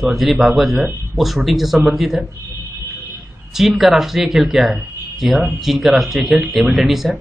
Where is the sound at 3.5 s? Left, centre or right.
Centre.